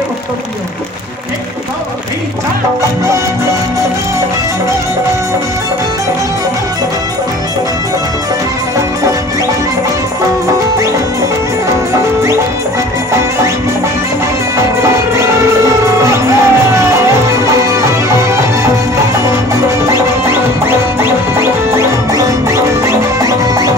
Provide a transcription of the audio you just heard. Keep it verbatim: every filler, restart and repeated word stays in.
उत्तर दियो। एक दो तीन चार।